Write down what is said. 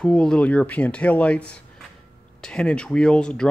Cool little European taillights, 10-inch wheels, drum.